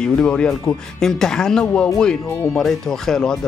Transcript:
Weliba horyaalku imtixaano waaweyn oo uu maray Tuchel oo hadda.